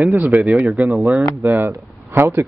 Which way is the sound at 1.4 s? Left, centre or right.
Right.